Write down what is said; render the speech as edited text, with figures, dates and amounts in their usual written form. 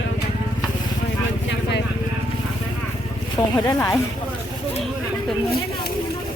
ส่งเขาได้หลาย เต็มเลย